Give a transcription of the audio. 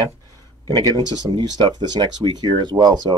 Going to get into some new stuff this next week here as well. So